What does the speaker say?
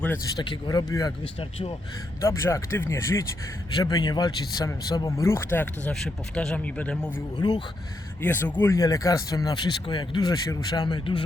Ogóle coś takiego robił, jak wystarczyło dobrze, aktywnie żyć, żeby nie walczyć z samym sobą. Ruch, tak jak to zawsze powtarzam i będę mówił, ruch jest ogólnie lekarstwem na wszystko. Jak dużo się ruszamy, dużo